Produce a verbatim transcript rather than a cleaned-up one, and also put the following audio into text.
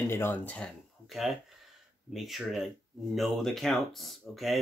End it on ten, okay? Make sure to know the counts, okay?